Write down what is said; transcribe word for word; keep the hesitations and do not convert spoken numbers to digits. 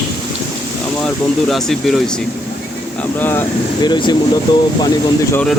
আমার বন্ধু রাসিফ বেরোইছি। আমরা বেরোইছি মূলত পানিবন্দী শহরের।